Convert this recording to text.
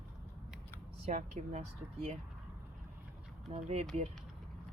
Всякі в нас тут є на вибір.